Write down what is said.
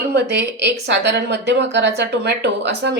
मध्ये एक साधारण मध्यम आकाराचा टोमॅटो असा.